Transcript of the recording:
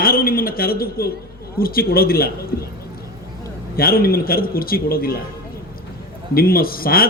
ಯಾರು ನಿಮ್ಮನ್ನು ಕರೆದು ಕುರ್ಚಿ ಕೊಡೋದಿಲ್ಲ, ಯಾರು ನಿಮ್ಮನ್ನು ಕರೆದು ಕುರ್ಚಿ ಕೊಡೋದಿಲ್ಲ. ನಿಮ್ಮ.